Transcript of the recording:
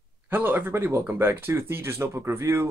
Hello everybody, welcome back to Theej's Notebook Review.